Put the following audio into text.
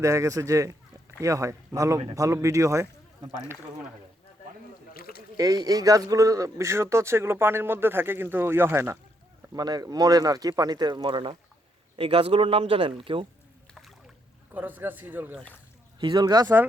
দেখা গেছে যে ইয়ে হয়, ভালো ভালো ভিডিও হয়। এই এই গাছগুলোর বিশেষত্ব হচ্ছে এগুলো পানির মধ্যে থাকে, কিন্তু ইয়ে হয় না, মানে মরে না আর কি, পানিতে মরে না। এই গাছগুলোর নাম জানেন কেউ? করস গাছ, হিজল গাছ। হিজল গাছ আর।